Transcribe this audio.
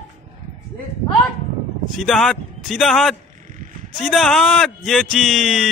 सीधा हाथ, सीधा हाथ, सीधा हाथ, ये चीज।